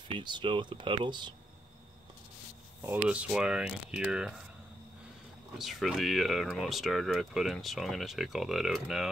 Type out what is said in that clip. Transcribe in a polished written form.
Feet still with the pedals. All this wiring here is for the remote starter I put in, so I'm going to take all that out now.